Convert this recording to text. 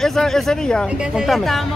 Ese día? Es que ese día estábamos